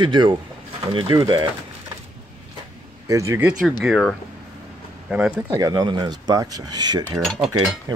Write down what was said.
You do when you do that is you get your gear, and I think I got nothing in this box of shit here. Okay, here.